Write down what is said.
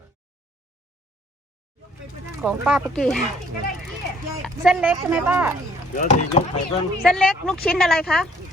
ของป้าปุกกี้ เส้นเล็กใช่ไหมป้า เดี๋ยวสิยกให้เบิ่ง เส้นเล็กลูกชิ้นอะไรคะ?